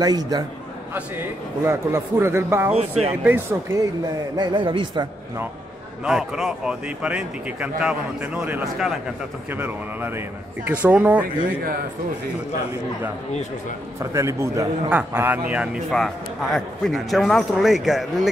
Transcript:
Aida. Ah sì? Con la Furia del Baus, e penso che lei l'ha vista? No. No, ecco. Però ho dei parenti che cantavano tenore alla Scala, hanno cantato anche a Verona, all'Arena. E che sono i Fratelli Buda. Fratelli Buda, ah, ma anni e anni fa. Ah, ecco, quindi c'è un altro